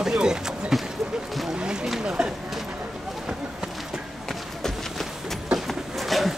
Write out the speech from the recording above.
Te.